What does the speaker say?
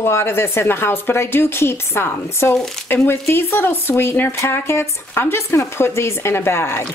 A lot of this in the house, but I do keep some. And with these little sweetener packets, I'm just going to put these in a bag.